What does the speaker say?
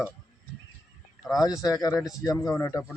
రాజశేఖర రెడ్డి సీఎంగా ఉండేటప్పుడు.